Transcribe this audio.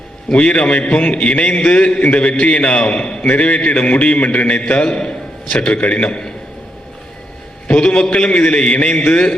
உயிர் அமைப்பும் இணைந்து இந்த வெற்றியை நாம் நிறைவேற்றிட முடியும் என்று நினைத்தால் சற்று கடினம். பொதுமக்களும் இதில் இணைந்து.